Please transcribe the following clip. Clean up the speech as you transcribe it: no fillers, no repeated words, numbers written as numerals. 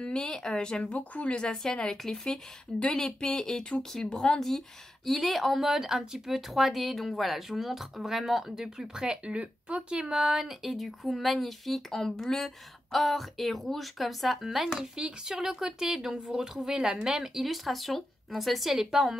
Mais j'aime beaucoup le Zacian avec l'effet de l'épée et tout qu'il brandit. Il est en mode un petit peu 3D, donc voilà, je vous montre vraiment de plus près le Pokémon. Et du coup, magnifique en bleu, or et rouge comme ça, magnifique. Sur le côté, donc vous retrouvez la même illustration. Bon, celle-ci, elle n'est pas en